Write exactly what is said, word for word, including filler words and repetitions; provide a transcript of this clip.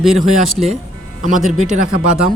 বের হয়ে আসলে আমাদের বেটে রাখা বাদাম।